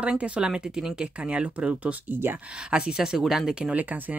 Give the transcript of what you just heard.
Recuerden que solamente tienen que escanear los productos y ya. Así se aseguran de que no le cancelen.